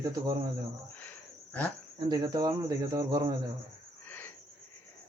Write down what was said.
তো গরম হয়ে যাবে। হ্যাঁ। দেখে তো আমরা দেখে তো আবার গরম হয়ে যাবে।